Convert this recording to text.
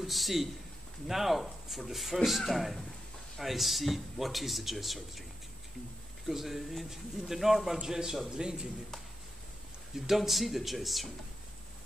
See, now for the first time, I see what is the gesture of drinking. Because in the normal gesture of drinking, you don't see the gesture.